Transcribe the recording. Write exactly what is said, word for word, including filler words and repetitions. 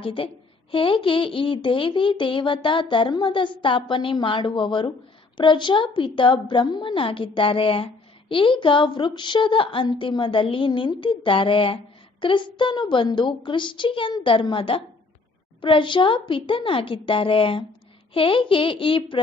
ಆಗಿದೆ. ಹೇಗೆ ಈ ದೇವಿ ದೇವತಾ ಧರ್ಮದ ಸ್ಥಾಪನೆ ಮಾಡುವವರು ಪ್ರಜಾಪಿತ ಬ್ರಹ್ಮನಾಗಿದ್ದಾರೆ. ಈಗ ವೃಕ್ಷದ ಅಂತಿಮದಲ್ಲಿ ನಿಂತಿದ್ದಾರೆ. ಕ್ರಿಸ್ತನು ಬಂದು ಕ್ರಿಶ್ಚಿಯನ್ ಧರ್ಮದ ಪ್ರಜಾಪಿತನಾಗಿದ್ದಾರೆ. ಹೇಗೆ ಈ.